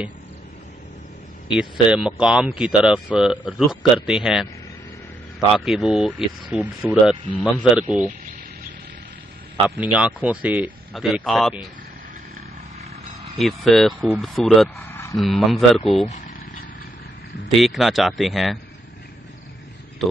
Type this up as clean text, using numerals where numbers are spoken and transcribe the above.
इस मकाम की तरफ रुख करते हैं ताकि वो इस खूबसूरत मंज़र को अपनी आँखों से देख सकें। इस खूबसूरत मंज़र को देखना चाहते हैं।